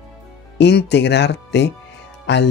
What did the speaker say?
Integrarte al